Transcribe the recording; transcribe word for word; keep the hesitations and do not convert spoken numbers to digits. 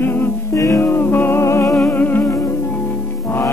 Silver.